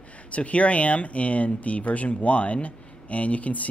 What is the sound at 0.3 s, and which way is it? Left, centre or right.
Speech, left.